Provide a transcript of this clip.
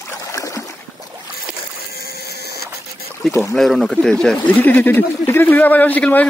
Iku mlayu rono gede, Jer. Iki apa ya sikil.